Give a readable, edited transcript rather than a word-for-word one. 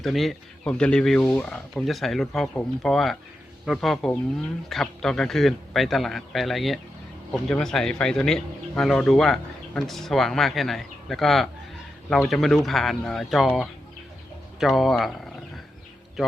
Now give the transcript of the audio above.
ตัวนี้ผมจะรีวิวผมจะใส่รถพ่อผม เพราะว่ารถพ่อผมขับตอนกลางคืนไปตลาดไปอะไรเงี้ย ผมจะมาใส่ไฟตัวนี้มารอดูว่ามันสว่างมากแค่ไหน แล้วก็ เราจะมาดูผ่านจอ